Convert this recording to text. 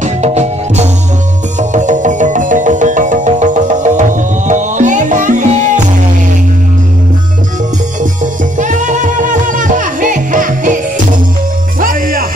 (no speech)